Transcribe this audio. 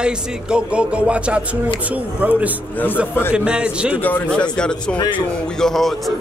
Go watch our 2 on 2, bro. He's a fucking mad genius. The Garden Chest got a 2 on 2 and we go hard too.